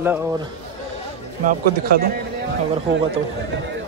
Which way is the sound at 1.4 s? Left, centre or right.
Right.